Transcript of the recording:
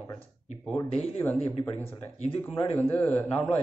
Friends, இப்போது daily வந்து எப்படி படிக்கணும்னு சொல்கிறேன். இதுக்கு முன்னாடி வந்து நார்மலாக.